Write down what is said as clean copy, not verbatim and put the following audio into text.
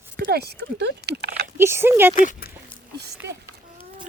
Dur aşkım dur. İçsin getir. İşte.